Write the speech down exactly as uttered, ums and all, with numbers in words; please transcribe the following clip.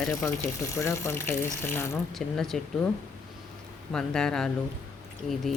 కరివేపాకు చెట్టు కూడా కొంత వేస్తున్నాను, చిన్న చెట్టు. మందారాలు ఇది.